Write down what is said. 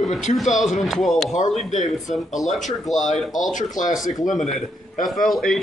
We have a 2012 Harley-Davidson Electra Glide Ultra Classic Limited FLHX